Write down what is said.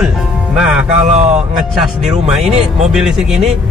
Nah, kalau ngecas di rumah ini, mobil listrik ini.